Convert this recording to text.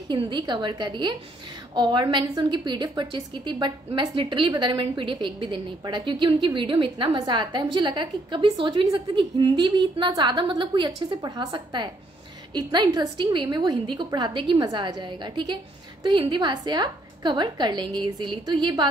Hindi cover करिए। और मैंने तो उनकी PDF purchase की थी, बट मैं लिटरली बता रही हूँ मैंने PDF एक भी दिन नहीं पढ़ा, क्योंकि उनकी वीडियो में इतना मज़ा आता है, मुझे लगा कि कभी सोच भी नहीं सकते कि हिंदी भी इतना ज़्यादा मतलब कोई अच्छे से पढ़ा सकता है, इतना इंटरेस्टिंग वे में वो हिंदी को पढ़ाते कि मज़ा आ जाएगा, ठीक है। तो हिंदी वहाँ से आप कवर कर लेंगे ईजिली। तो ये बात।